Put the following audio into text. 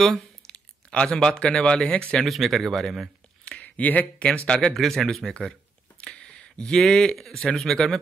तो आज हम बात करने वाले हैं एक सैंडविच मेकर के बारे में। ये है केनस्टार का grill sandwich maker. ये सैंडविच मेकर में